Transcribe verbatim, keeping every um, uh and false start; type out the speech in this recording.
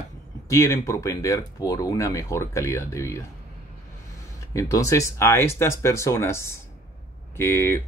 Quieren propender por una mejor calidad de vida. Entonces, a estas personas que